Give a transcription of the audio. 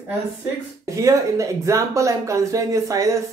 as 6. Here in the example I am considering the size as